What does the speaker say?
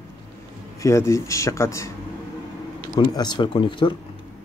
في هذه الشقات تكون أسفل connecteur.